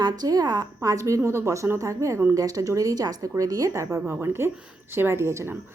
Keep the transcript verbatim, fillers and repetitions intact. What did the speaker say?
আছে পাঁচ মিনিট মতো বসানো থাকবে। এখন গ্যাসটা জোরে দিয়েছি, আস্তে করে দিয়ে তারপর ভগবানকে সেবা দিয়েছিলাম।